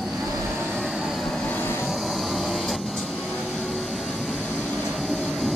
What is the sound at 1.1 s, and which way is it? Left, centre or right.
Vehicle, centre.